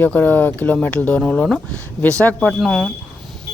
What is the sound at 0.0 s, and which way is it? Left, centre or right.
Speech, left.